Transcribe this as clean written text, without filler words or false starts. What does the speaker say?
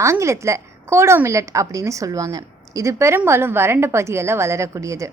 ஆங்கிலத்தில் கோடோ மில்லட் அப்படின்னு சொல்லுவாங்க. இது பெரும்பாலும் வறண்ட பகுதிகளில் வளரக்கூடியது.